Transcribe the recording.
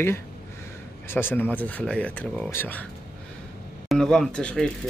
أساس انه ما تدخل اي اتربة أو وساخ. نظام التشغيل في.